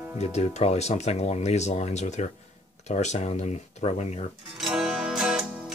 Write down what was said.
You could do probably something along these lines with your guitar sound and throw in your.